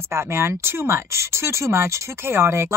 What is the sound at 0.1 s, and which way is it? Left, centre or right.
Speech, right.